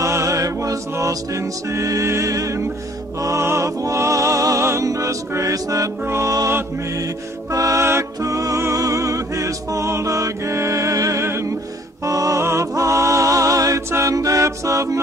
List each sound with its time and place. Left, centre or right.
0.0 s music: right
6.0 s music: right
7.5 s music: right
12.0 s music: right